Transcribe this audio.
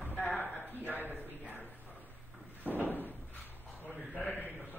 A PI this weekend. When you're tagging the